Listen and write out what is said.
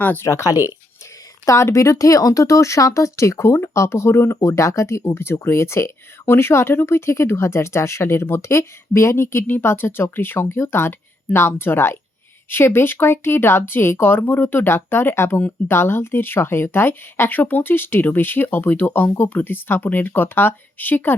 হাজরাখালে। তার বিরুদ্ধে অন্তত 27টি খুন, অপহরণ ও ডাকাতি অভিযোগ রয়েছে। 1998 থেকে 2004 সালের মধ্যে বেআইনি কিডনি পাচার চক্রের সঙ্গেও তার নাম জড়ায়। সে বেশ কয়েকটি রাজ্যে কর্মরত ডাক্তার এবং দালালদের সহায়তায় 125টিরও বেশি অবৈধ অঙ্গ প্রতিস্থাপনের কথা স্বীকার।